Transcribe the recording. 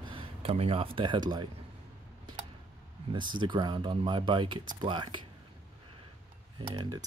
coming off the headlight. And this is the ground. On my bike, it's black. And it's